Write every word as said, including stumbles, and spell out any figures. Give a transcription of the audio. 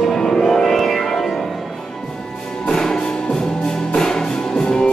(no speech)